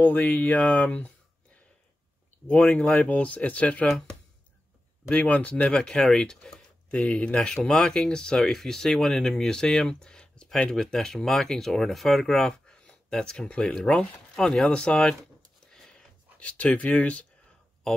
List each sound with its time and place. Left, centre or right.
0.0 s speech: left
5.1 s speech: left
15.7 s a sound: centre